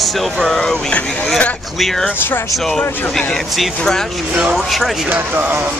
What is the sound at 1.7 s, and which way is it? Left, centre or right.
Speech, centre.